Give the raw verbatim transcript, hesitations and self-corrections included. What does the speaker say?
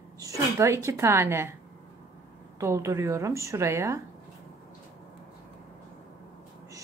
Şurada iki tane dolduruyorum şuraya.